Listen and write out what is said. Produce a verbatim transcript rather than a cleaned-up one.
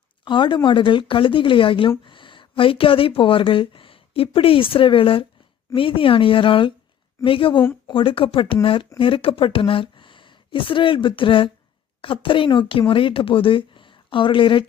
ஆடு மாடுகள் கழுதைகளையாகிலும் வைக்காதே போவார்கள். இப்படி இஸ்ரவேலர் மீதியானியரால் மிகவும் ஒடுக்கப்பட்டனர், நெருக்கப்பட்டனர். இஸ்ரவேல் புத்திரர் கர்த்தரை நோக்கி முறையிட்ட போது அவர்களை.